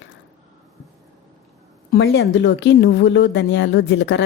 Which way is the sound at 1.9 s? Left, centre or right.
Left.